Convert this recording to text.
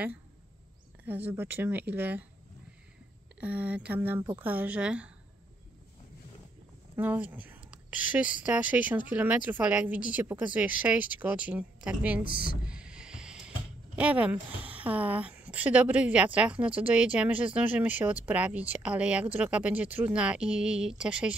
Zobaczymy, ile tam nam pokaże. No, 360 km, ale jak widzicie, pokazuje 6 godzin. Tak więc nie wiem, przy dobrych wiatrach no to dojedziemy, że zdążymy się odprawić, ale jak droga będzie trudna i te 6